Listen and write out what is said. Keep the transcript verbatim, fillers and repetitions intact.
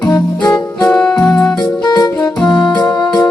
(no speech)